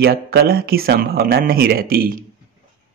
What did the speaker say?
या कलह की संभावना नहीं रहती।